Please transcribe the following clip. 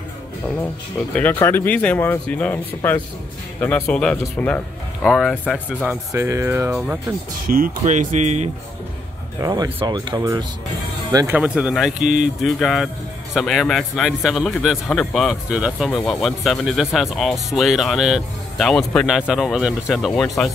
I don't know, but they got Cardi B's name on it, so you know, I'm surprised they're not sold out just from that. RSX is on sale. Nothing too crazy. They're all like solid colors. Then coming to the Nike, do got some Air Max 97. Look at this, 100 bucks, dude. That's normally what, 170. This has all suede on it. That one's pretty nice. I don't really understand the orange slice.